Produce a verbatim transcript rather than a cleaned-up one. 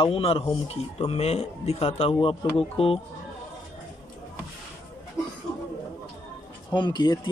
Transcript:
Down और home की। तो मैं दिखाता हूँ आप लोगों को होम की। ये।